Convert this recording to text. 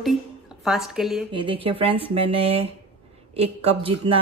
Fast के लिए। ये देखिए फ्रेंड्स, मैंने 1 कप जितना।